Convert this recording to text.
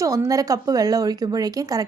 1.5 cup വെള്ളം ഒഴിക്കുമ്പോഴേക്കും correct.